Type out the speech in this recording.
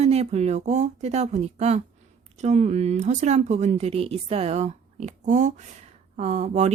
표현해 보려고 뜯어 보니까 좀 허술한 부분들이 있어요. 있고 머리.